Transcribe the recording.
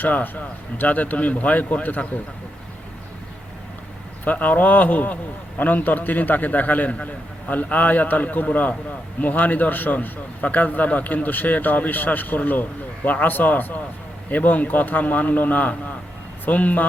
যাতে তুমি ভয় করতে থাকো। ফাআরাহু, অনন্তর তিনি তাকে দেখালেন, আল আয়াতাল কুবরা, মহানিদর্শন। ফাকাযযাবা, কিন্তু সে এটা অবিশ্বাস করল, ওয়া আসা, এবং কথা মানল না। সুম্মা।